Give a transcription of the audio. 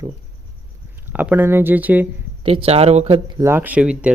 આપણને જે છે તે 4 વખત લાગશે વિદ્યાર્થી.